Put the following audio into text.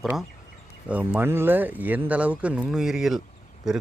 அப்புறம் மண்ணில் எந்த அளவுக்கு நுண்ணுயிரியல்.